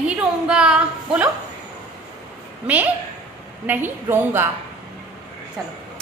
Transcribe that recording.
नहीं रोऊंगा, बोलो मैं नहीं रोऊंगा। चलो।